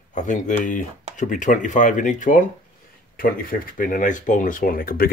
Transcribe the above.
I think there should be 25 in each one. 25th being a nice bonus one, like a big